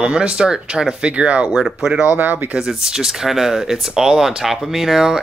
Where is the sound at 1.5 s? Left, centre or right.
Centre.